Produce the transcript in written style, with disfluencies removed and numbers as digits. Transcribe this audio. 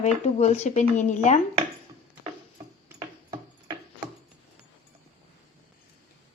একটু গোল শেপে নিয়ে নিলাম।